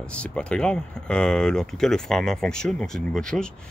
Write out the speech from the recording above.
C'est pas très grave. En tout cas, le frein à main fonctionne, donc c'est une bonne chose.